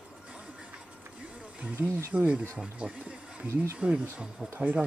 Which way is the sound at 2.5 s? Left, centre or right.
Right.